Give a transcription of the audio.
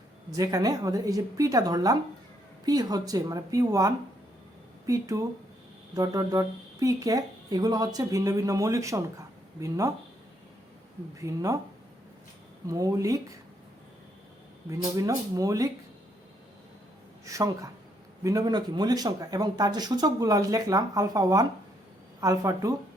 যেখানে আমাদের এই যে পিটা ধরলাম, পি হচ্ছে মানে P1, P2 dot dot dot PK, এগুলো হচ্ছে ভিন্ন ভিন্ন মৌলিক সংখ্যা, ভিন্ন ভিন্ন মৌলিক সংখ্যা, ভিন্ন ভিন্ন কি মৌলিক সংখ্যা। এবং তার যে সূচকগুলো লিখলাম, alpha 1, alpha 2।